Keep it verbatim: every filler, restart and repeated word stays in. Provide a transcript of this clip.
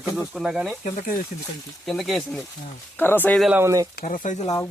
ఎక్కడ చూసుకున్నా కానీ కిందకే వేసింది కంకి. కిందకి వేసింది. కర్ర సైజ్ ఎలా ఉంది? కర్ర సైజు లావు.